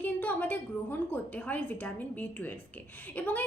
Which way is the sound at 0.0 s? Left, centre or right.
Left.